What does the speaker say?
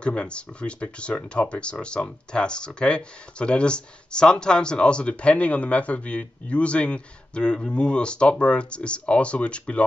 Documents with respect to certain topics or some tasks, okay? So that is sometimes, and also depending on the method we're using, the removal of stopwords is also which